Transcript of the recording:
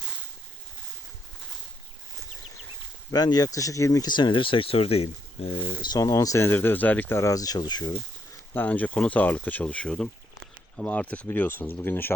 Ben yaklaşık 22 senedir sektördeyim. Son 10 senedir de özellikle arazi çalışıyorum. Daha önce konut ağırlıklı çalışıyordum. Ama artık biliyorsunuz bugünün